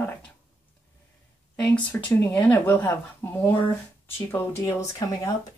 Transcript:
Product. Thanks for tuning in. I will have more cheapo deals coming up.